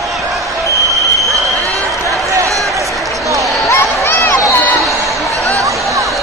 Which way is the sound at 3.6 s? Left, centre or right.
Left.